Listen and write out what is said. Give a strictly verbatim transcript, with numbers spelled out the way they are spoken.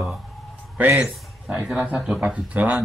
Wis, saiki rasah do padudon.